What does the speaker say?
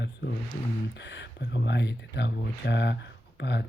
Bhagavā etadavoca: Uppādā